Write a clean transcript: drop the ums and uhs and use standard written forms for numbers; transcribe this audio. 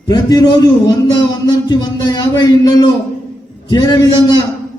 ప్రతిరోజు 100 నుంచి 150 ఇళ్లలో చేరే విధంగా.